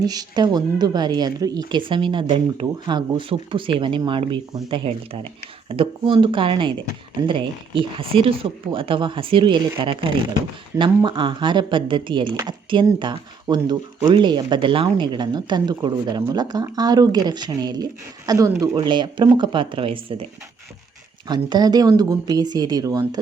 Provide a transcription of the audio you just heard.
ಕನಿಷ್ಠ ಒಂದು ಬಾರಿಯಾದರೂ ಈ ಕೆಸವಿನ ದಂಟು ಹಾಗೂ ಸೊಪ್ಪು ಸೇವನೆ ಮಾಡಬೇಕು ಅಂತ ಹೇಳ್ತಾರೆ. ಅದಕ್ಕೂ ಒಂದು ಕಾರಣ ಇದೆ. ಅಂದರೆ ಈ ಹಸಿರು ಸೊಪ್ಪು ಅಥವಾ ಹಸಿರು ಎಲೆ ತರಕಾರಿಗಳು ನಮ್ಮ ಆಹಾರ ಪದ್ಧತಿಯಲ್ಲಿ ಅತ್ಯಂತ ಒಂದು ಒಳ್ಳೆಯ ಬದಲಾವಣೆಗಳನ್ನು ತಂದುಕೊಡುವುದರ ಮೂಲಕ ಆರೋಗ್ಯ ರಕ್ಷಣೆಯಲ್ಲಿ ಅದೊಂದು ಒಳ್ಳೆಯ ಪ್ರಮುಖ ಪಾತ್ರ ವಹಿಸ್ತದೆ. ಅಂತಹದೇ ಒಂದು ಗುಂಪಿಗೆ ಸೇರಿರುವಂಥದ್ದು.